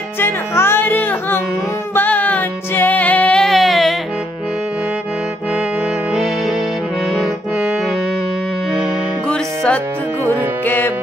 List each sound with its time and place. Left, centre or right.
0.2 s music: left
3.4 s a sound: centre
6.1 s music: centre
9.3 s music: centre
10.6 s music: left